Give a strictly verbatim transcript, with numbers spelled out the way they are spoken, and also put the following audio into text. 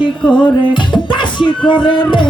করে দাসী করে রে।